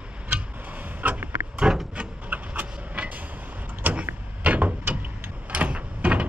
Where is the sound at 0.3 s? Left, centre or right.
Right.